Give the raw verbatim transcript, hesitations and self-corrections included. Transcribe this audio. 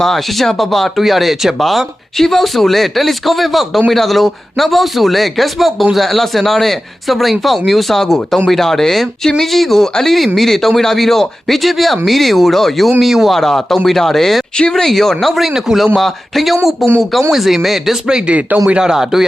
မှာရှားရှားပါးပါးတွေ့ရတဲ့အချက်ပါ။ရှေ့ပေါက်ဆိုလဲ telescopic fork သုံးပေးထားသလိုနောက်ပေါက်ဆိုလဲ gas fork ပုံစံအလှဆင်ထားတဲ့ spring fork မျိုးစားကိုသုံးပေးထားတယ်။ရှေ့မီးကြီးကို L E D မီးတွေသုံးပေးထားပြီးတော့ဘေးခြစ်ပြမီးတွေကိုတော့ရိုးမီးဝါတာသုံးပေးထားတယ်။ရှေ့ဘရိတ်ရောနောက်ဘရိတ်နှစ်ခုလုံးမှာထိန်းချုပ်မှုပိုမိုကောင်းမွန်စေမဲ့ disc brake တွေသုံးပေးထားတာတွေ့